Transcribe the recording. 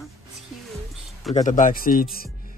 It's huge. We got the back seats.